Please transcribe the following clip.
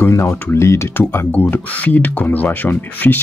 Going now to lead to a good feed conversion efficiency.